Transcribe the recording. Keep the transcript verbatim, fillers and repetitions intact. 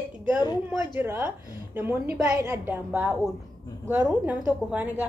Garuu immoo jira, namoonni baay'een addaan ba'aa oolu. Garuu nama tokko faana gaafa.